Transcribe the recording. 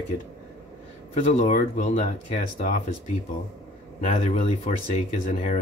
For the Lord will not cast off his people, neither will he forsake his inheritance.